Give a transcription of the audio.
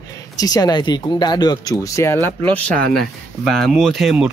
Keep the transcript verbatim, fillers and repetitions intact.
Chiếc xe này thì cũng đã được chủ xe lắp lót sàn này và mua thêm một.